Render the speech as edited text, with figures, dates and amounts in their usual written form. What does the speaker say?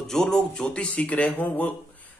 जो लोग ज्योतिष सीख रहे हों वो